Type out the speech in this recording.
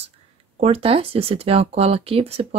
cortar. Se você tiver uma cola aqui, você pode.